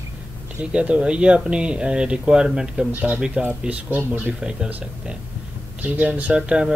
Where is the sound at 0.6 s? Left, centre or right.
Centre.